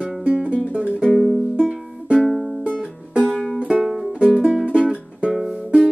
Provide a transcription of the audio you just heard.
(no speech)